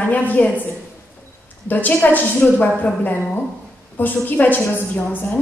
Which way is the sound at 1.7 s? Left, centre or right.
Left.